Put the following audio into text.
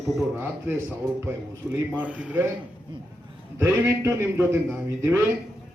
ರಾತ್ರಿ 1000 ರೂಪಾಯಿ ವಸೂಲಿ ಮಾಡ್ತಿದ್ರೆ ದಯವಿಟ್ಟು ನಿಮ್ಮ ಜೊತೆ ನಾವಿದ್ದೀವಿ.